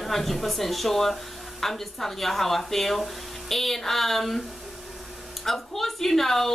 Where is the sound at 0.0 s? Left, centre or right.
Centre.